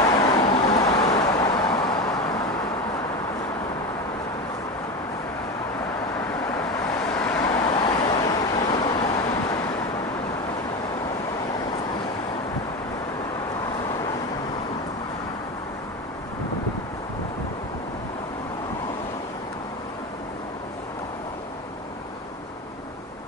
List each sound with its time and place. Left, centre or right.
0.1 s vehicle: centre
7.0 s vehicle: centre
7.4 s vehicle: centre